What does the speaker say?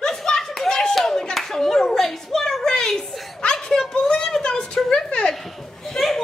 Let's watch it. We gotta show them. We gotta show them. What a race. What a race. I can't believe it. That was terrific. They